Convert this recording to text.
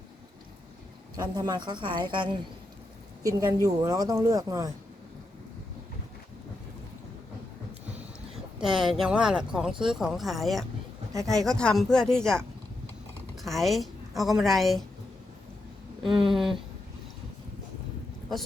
การทำมาค้าขายกัน กินกันอยู่เราก็ต้องเลือกหน่อย แต่อย่างว่าแหละของซื้อของขายอ่ะ ใครๆก็ทำเพื่อที่จะขายเอากำไร